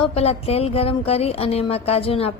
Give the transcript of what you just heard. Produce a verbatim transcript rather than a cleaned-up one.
પહેલાં તેલ ગરમ કરી અને એમાં કાજુના.